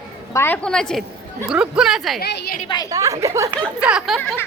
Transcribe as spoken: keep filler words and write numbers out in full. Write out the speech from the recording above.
बाया कुणाचे आहेत? ग्रुप कुणाचा आहे?